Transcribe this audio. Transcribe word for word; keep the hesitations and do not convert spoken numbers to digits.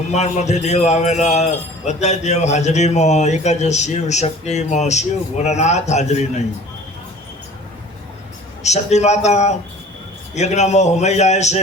બ્રહ્માંડમાંથી દેવ આવેલા, બધા દેવ હાજરીમાં, એક જ શિવ શક્તિમાં શિવ ભોળાનાથ હાજરી નહીં. સતી માતા યજ્ઞમાં હોમાઈ જાય છે.